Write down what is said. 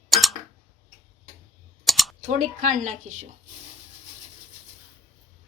થોડીક ખાંડ નાખીશું.